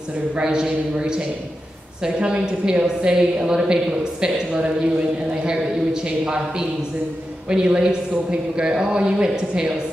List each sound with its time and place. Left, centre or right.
0.4 s a woman's voice: centre
7.4 s a woman's voice: centre